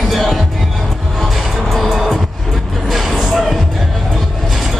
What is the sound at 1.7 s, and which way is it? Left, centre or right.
Music, centre.